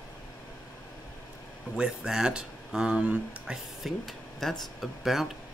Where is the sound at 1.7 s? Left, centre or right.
Centre.